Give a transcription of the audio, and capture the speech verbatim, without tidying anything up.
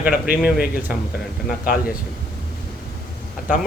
అక్కడ premium vehicles అమ్ముతాడంట. నాకు call చేసిండు ఆ తమ్ముడు.